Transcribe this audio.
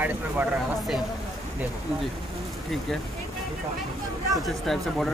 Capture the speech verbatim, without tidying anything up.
इसमें बॉर्डर आएगा सेम, देखो। जी ठीक है, कुछ इस टाइप से बॉर्डर।